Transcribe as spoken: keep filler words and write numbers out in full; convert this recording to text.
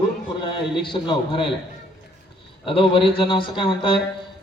तरुण पोरगा या इलेक्शनला उभा राहिला. दादा, बरेच जण असं काय म्हणताय.